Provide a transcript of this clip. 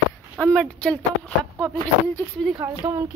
अब मैं चलता हूँ, आपको अपने असील चिक्स भी दिखा देता हूँ उनकी।